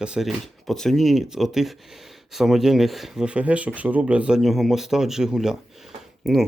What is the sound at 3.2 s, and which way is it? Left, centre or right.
Speech, right.